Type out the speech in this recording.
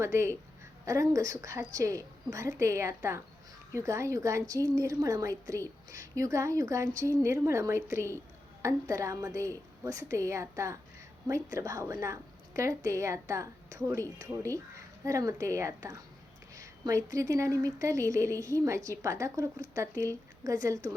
मध्ये रंग सुखाचे भरते आता. युगायुगांची निर्मळ मैत्री, युगायुगांची निर्मळ मैत्री अंतरामध्ये वसते आता. मैत्रभावना कळते आता, थोडी थोडी रमते आता. मैत्री दिनानिमित्त लिहिलेली ही माझी पादाकुलक वृत्तातील गझल तुम्हाला.